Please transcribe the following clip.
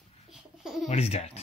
What is that?